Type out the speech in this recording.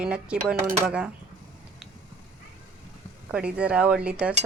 नक्की बनवून बघा. कढी जर आवडली तर.